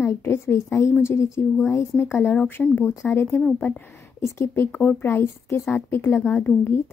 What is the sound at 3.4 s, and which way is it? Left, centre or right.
Speech, centre.